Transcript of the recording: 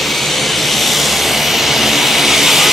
(no speech)